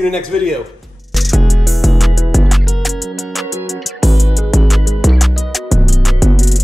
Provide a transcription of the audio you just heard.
In the next video.